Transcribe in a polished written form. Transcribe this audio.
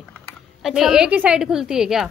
अच्छा, नहीं, एक ही साइड खुलती है क्या?